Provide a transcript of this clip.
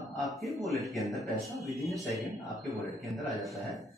आपके वॉलेट के अंदर पैसा with in second आपके वॉलेट के अंदर आ जाता है।